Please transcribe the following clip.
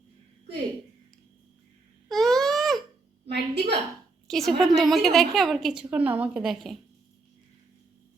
কি মাইক দিবা? কিছুক্ষণ তোমাকে দেখে, আবার কিছুক্ষণ আমাকে দেখে।